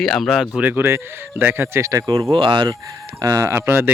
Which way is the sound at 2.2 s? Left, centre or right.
Right.